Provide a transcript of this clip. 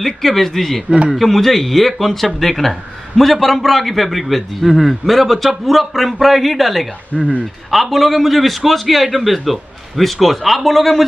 लिख के भेज दीजिए कि मुझे ये कॉन्सेप्ट देखना है, मुझे परंपरा की फैब्रिक भेज दीजिए, मेरा बच्चा पूरा परंपरा ही डालेगा। आप बोलोगे मुझे विस्कोस की आइटम भेज दो, विस्कोस। आप बोलोगे मुझे।